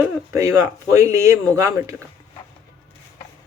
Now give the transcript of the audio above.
பெரியவா கோயிலேயே முகாமிட்டிருக்கான்.